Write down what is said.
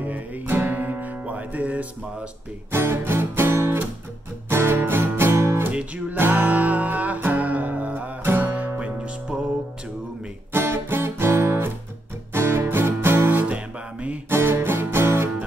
Why this must be. Did you lie when you spoke to me? Stand by me.